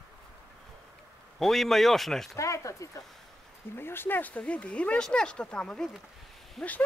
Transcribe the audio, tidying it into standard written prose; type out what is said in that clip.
O, ima još nešto. Šta je to, Cico? Ima još nešto, vidi. Ima još nešto tamo, vidi. Ima još.